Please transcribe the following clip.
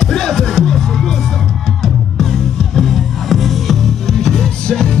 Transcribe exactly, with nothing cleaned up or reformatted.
Refren, głośno, głośno. Jeszcze.